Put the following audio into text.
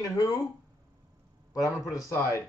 Who, but I'm going to put it aside.